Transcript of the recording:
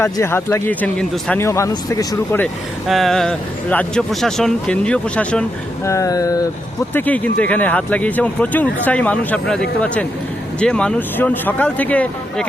কাজে হাত লাগিয়েছেন কিন্তু স্থানীয় মানুষ থেকে শুরু করে রাজ্য প্রশাসন, কেন্দ্রীয় প্রশাসন, প্রত্যেকেই কিন্তু এখানে হাত লাগিয়েছে এবং প্রচুর উৎসাহী মানুষ আপনারা দেখতে পাচ্ছেন, যে মানুষজন সকাল থেকে এখানে।